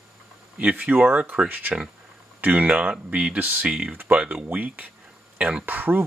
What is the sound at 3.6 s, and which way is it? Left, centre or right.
Speech, centre.